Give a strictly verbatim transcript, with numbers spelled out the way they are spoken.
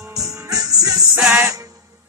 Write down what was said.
Set.